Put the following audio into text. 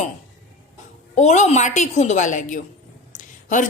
ઓળો માટી ખૂંદવા લાગ્યો.